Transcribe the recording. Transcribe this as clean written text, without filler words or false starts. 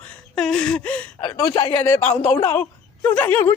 သူဆိုင်ကယ်လေးပေါင်3000သူဆိုင်ကယ်ကို။